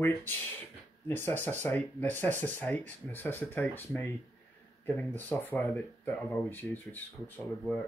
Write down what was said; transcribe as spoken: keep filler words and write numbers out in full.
Which necessitate, necessitates, necessitates me getting the software that, that I've always used, which is called SolidWorks.